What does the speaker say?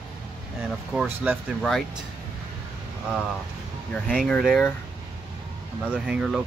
And of course, left and right. Your hanger there. Another hanger.